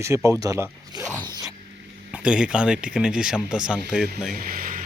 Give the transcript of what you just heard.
अतिशय पाऊस झाला तर हे कांदे टिकण्याची क्षमता सांगता येत नाही.